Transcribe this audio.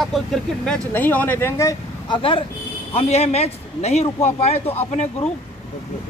कोई cricket match नहीं होने देंगे। अगर हम यह मैच नहीं रुकवा पाए तो अपने गुरु।